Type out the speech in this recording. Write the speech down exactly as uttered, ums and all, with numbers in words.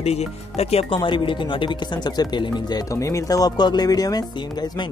दीजिए ताकि आपको हमारी वीडियो की नोटिफिकेशन सबसे पहले मिल जाए। तो मैं मिलता हूँ आपको अगले वीडियो में। सी you guys my.